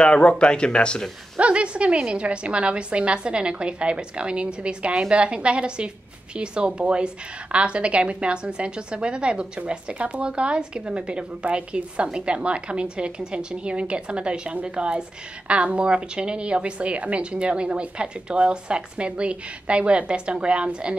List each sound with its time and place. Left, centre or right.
0.0 s speech: left
1.4 s a woman's voice: right